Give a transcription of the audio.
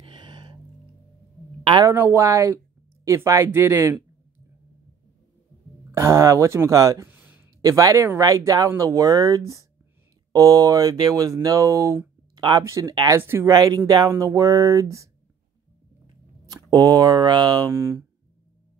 I don't know why if I didn't, whatchamacallit, if I didn't write down the words or there was no option as to writing down the words, or